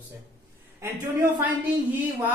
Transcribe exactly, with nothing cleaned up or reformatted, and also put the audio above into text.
Antonio, finding he.